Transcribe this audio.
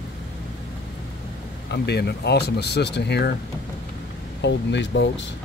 I'm being an awesome assistant here, holding these bolts.